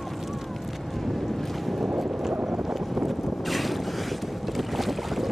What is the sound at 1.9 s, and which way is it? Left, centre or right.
Boat, centre.